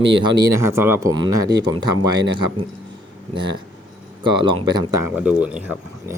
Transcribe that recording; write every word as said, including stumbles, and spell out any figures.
มีอยู่เท่านี้นะครับสำหรับผมนะฮะที่ผมทำไว้นะครับ นะฮะ ก็ลองไปทำตามกันดูนะครับ.